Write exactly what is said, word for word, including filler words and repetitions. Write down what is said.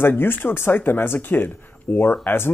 That used to excite them as a kid or as an